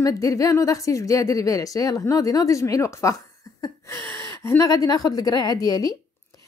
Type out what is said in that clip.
ما دير بها، نوض أختي جبديها ديري بها العشاء، يلاه نوضي نوضي جمعي الوقفة. هنا غادي ناخذ القريعه ديالي.